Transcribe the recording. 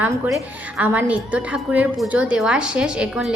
করে আমার নিত্য ঠাকুরের পুজো দেওয়া শেষ। এখন।